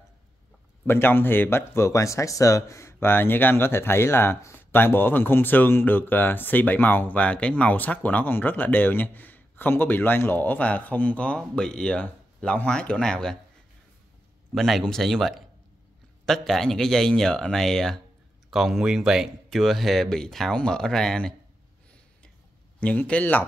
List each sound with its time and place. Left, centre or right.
0.8 s speech: left; by 13.4 s centre
14.5 s speech: centre
22.8 s speech: centre